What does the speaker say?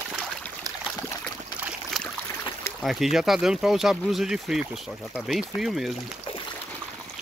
Aqui já tá dando pra usar blusa de frio, pessoal. Já tá bem frio mesmo.